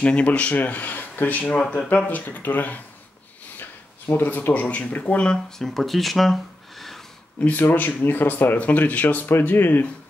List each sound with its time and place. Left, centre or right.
0.0 s speech: left
1.5 s speech: left
3.5 s a sound: left
4.6 s speech: left
5.6 s speech: centre
7.5 s speech: left